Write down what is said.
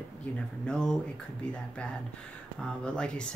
You never know, it could be that bad. But like I said,